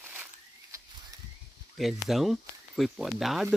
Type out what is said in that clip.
Pezão, foi podado.